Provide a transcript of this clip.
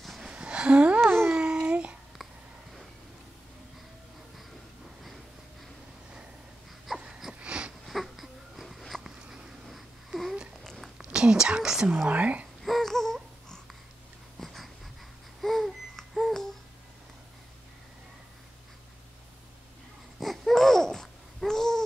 Hi. Can you talk some more?